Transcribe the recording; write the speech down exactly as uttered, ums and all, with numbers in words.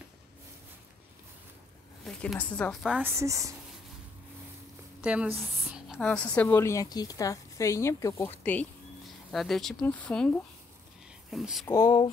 Aqui nossas alfaces. Temos a nossa cebolinha aqui que tá feinha, porque eu cortei. Ela deu tipo um fungo. Temos couve.